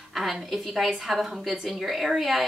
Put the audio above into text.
If you guys have a HomeGoods in your area